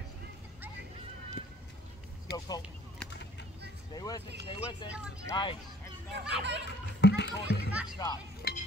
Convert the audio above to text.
Let's go, Colton. Stay with it, stay with it. Nice. Colton, good stop.